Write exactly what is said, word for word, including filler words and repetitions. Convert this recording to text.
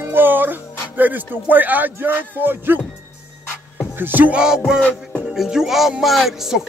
Water. That is the way I yearn for you. Cause you are worthy and you are mighty. So.